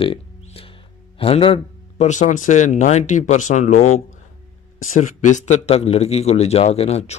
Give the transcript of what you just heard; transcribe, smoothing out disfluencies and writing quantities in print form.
100% से 90% लोग सिर्फ बिस्तर तक लड़की को ले जाके ना।